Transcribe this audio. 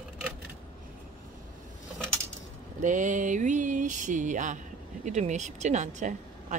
레위시아 이름이 쉽진 않지?